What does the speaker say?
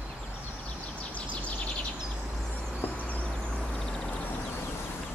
(no speech)